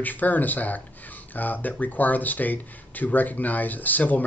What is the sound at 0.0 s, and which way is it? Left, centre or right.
Speech, left.